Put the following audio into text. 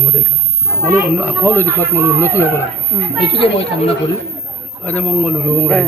Ngolu সকলো দিশত ngolu উন্নতি হ'ব লাগে। সেইটোকে মই কামনা কৰি, édém ngo ludubong.